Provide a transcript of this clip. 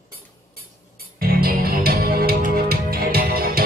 (no speech)